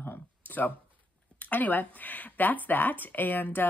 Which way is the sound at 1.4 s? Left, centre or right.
Left.